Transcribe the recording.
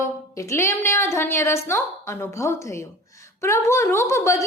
એટલે એમને આ ધન્ય રસનો અનુભવ થયો. પ્રભુ રૂપ બદલી.